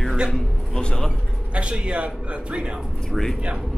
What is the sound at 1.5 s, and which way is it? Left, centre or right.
Speech, right.